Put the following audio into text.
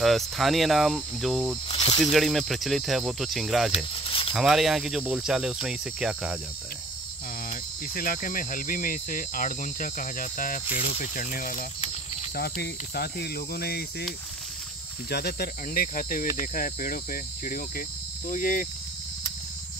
स्थानीय नाम जो छत्तीसगढ़ी में प्रचलित है वो तो चिंगराज है, हमारे यहाँ की जो बोलचाल है उसमें इसे क्या कहा जाता है? इस इलाके में हल्बी में इसे आड़गोंचा कहा जाता है, पेड़ों पे चढ़ने वाला। साथ ही लोगों ने इसे ज़्यादातर अंडे खाते हुए देखा है पेड़ों पे चिड़ियों के, तो ये।